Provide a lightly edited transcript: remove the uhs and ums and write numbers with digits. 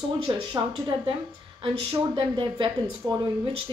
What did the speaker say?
Soldiers shouted at them and showed them their weapons, following which